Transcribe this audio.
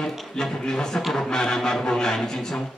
लेखक निर्देशकको रूपमा रामबाबु गुरुङलाई हामी चिन्छौँ।